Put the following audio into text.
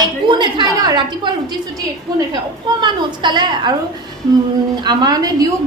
একো নাখায় ন, ৰাতিপুৱা ৰুটি চুটি একো নাখায়, অকণমান অ'টছ খালে আৰু আমাৰ মানে দিওঁ।